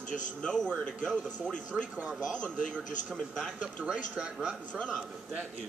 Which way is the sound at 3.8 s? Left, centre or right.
Right.